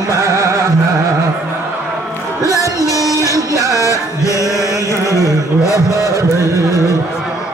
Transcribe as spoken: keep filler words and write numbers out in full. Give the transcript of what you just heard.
لم.